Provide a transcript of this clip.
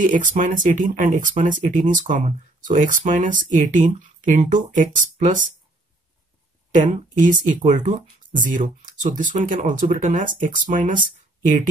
X minus 18 and x minus 18 is common. So x minus 18 into x plus 10 is equal to 0. So this one can also be written as x minus 18.